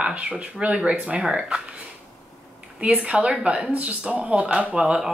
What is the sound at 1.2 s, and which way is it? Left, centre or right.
Speech, centre.